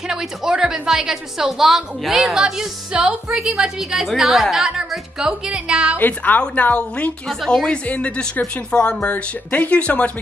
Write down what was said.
Cannot wait to order. I've been following you guys for so long. We love you so freaking much. If you guys not gotten our merch, go get it now. It's out now. Link is always in the description for our merch. Thank you so much,